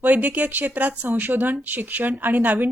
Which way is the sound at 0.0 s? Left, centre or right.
Right.